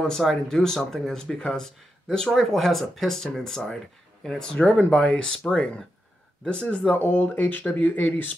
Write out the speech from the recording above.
Inside and do something is because this rifle has a piston inside and it's driven by a spring. This is the old HW80